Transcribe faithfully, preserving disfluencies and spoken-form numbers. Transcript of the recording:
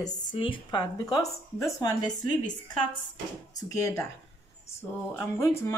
Sleeve part, because this one the sleeve is cut together, so I'm going to